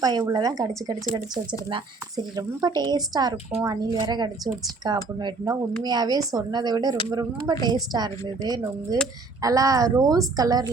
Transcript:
பையன் தான் கடிச்சு கடிச்சு கடிச்சு வச்சுருந்தேன். சரி ரொம்ப டேஸ்ட்டாக இருக்கும், அணில் வேறு கடிச்சு வச்சுருக்கா அப்படின்னு கேட்டோம்னா, உண்மையாகவே சொன்னதை விட ரொம்ப ரொம்ப டேஸ்ட்டாக இருந்தது நொங்கு. நல்லா ரோஸ் கலரில்.